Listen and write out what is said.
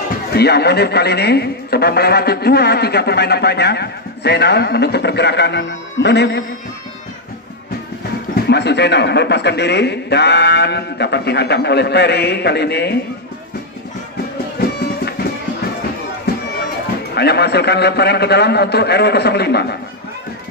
Ya, Munif kali ini coba melewati 2-3 pemain nampaknya. Zainal menutup pergerakan Munif. Masih Zainal melepaskan diri dan dapat dihadang oleh Ferry kali ini. Hanya menghasilkan lemparan ke dalam untuk RW 05.